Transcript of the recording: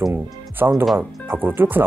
좀 사운드가 밖으로 뚫고.